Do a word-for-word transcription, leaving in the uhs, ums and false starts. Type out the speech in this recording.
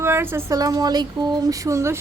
Viewers, আসসালামু আলাইকুম। সুন্দর।